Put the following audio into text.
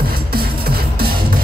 (no speech)